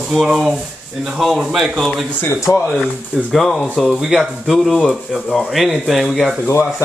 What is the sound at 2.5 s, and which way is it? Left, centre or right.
Speech, left.